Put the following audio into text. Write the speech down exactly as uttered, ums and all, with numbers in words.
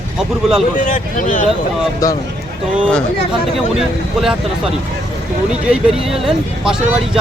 অপূর্বলাল ঘোষ। দাঁড়ান। তো ওখান থেকে উনি কোলেহাট থানা, সরি, তো উনি যেই বেরিয়ে এলেন পাশের বাড়ি।